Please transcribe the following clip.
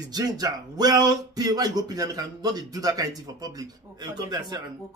Ginger, well peel. Why you go peel am? You cannot dey do that kind of thing for public. You come there and say, and